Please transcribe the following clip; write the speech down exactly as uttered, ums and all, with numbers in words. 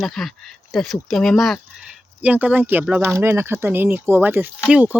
นะคะ แต่สุกยังไม่มาก ยังก็ต้องเก็บระวังด้วยนะคะ ตอนนี้นี่กลัวว่าจะซิ่วเข้า